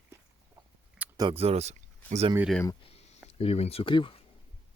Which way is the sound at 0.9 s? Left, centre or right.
Centre.